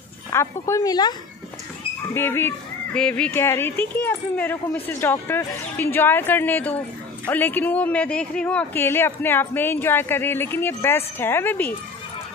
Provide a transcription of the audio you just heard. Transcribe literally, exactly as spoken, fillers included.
आपको कोई मिला? बेबी बेबी कह रही थी कि अभी मेरे को Mrs doctor enjoy करने दो, और लेकिन वो मैं देख रही हूँ अकेले अपने आप में इंजॉय कर रही है। लेकिन ये बेस्ट है बेबी।